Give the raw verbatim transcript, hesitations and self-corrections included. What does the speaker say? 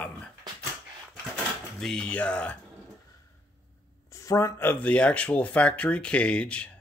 Um, the uh, front of the actual factory cage.